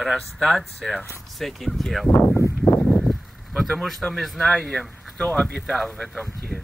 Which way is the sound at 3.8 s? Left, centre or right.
Centre.